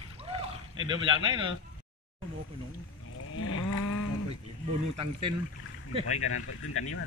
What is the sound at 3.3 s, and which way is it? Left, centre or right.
Cattle, left.